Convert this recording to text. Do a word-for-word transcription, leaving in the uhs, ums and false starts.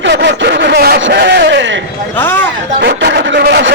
Vote চুরি করবার আছে, ভোট ডাকাতি করবার আছে।